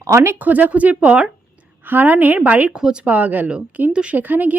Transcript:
অনেক খোঁজাখুঁজির পর হারানের বাড়ির খোঁজ পাওয়া গেল, কিন্তু সেখানে গিয়ে।